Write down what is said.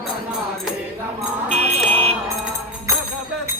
భగవత్.